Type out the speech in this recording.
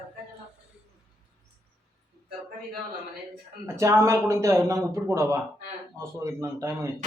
ತರಕಾರಿ ಇದಾವಲ್ಲ ಮನೇಲಿ. ಚಾ ಆಮೇಲೆ ಕುಡಿಂತೆ, ನಂಗೆ ಉಪ್ಪಿಟ್ಟು ಕೊಡವ. ಹಸು ಆಗೈತೆ ನಂಗೆ, ಟೈಮ್ ಆಗೈತೆ.